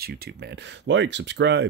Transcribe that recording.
YouTube, man. Like, subscribe.